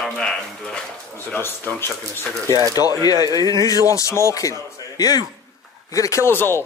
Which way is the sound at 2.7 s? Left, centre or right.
Left.